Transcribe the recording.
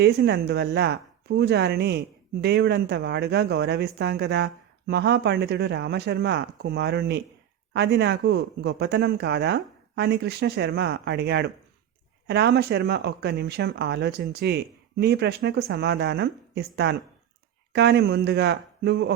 చేసినందువల్ల పూజారిని దేవుడంత వాడుగా గౌరవిస్తాం కదా. మహాపండితుడు రామశర్మ కుమారుణ్ణి, అది నాకు గొప్పతనం కాదా అని కృష్ణశర్మ అడిగాడు. రామశర్మ ఒక్క నిమిషం ఆలోచించి, నీ ప్రశ్నకు సమాధానం ఇస్తాను. కానీ ముందుగా నువ్వు